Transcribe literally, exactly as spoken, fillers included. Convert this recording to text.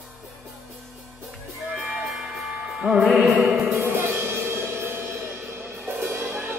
All right.